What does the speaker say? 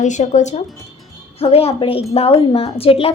શકો છો. હવે આપણે એક બાઉલમાં જેટલા